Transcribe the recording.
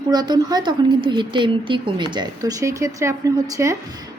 পুরাতন হয় তখন কিন্তু হিটটা এমনিতেই কমে যায়। তো সেই ক্ষেত্রে আপনি হচ্ছে